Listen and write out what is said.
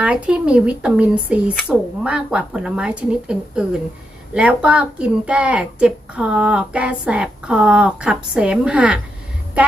ที่มีวิตามินซีสูงมากกว่าผลไม้ชนิดอื่นๆ แล้วก็กินแก้เจ็บคอ แก้แสบคอ ขับเสมหะ แก้